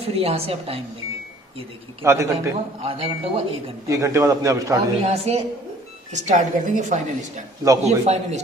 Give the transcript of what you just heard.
फिर यहाँ से आप टाइम देंगे। ये देखिए कितना टाइम आधे घंटे, हुआ, आधा घंटा हुआ, 1 घंटा हुआ। 1 घंटे बाद अपने आप स्टार्ट हो जाएगी, अब यहाँ से स्टार्ट कर देंगे, final start. ये लॉक हो गई। फाइनल।